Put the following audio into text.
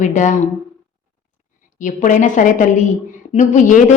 బిడ్డ. ఎప్పుడైనా సరే తల్లి, నువ్వు ఏదైనా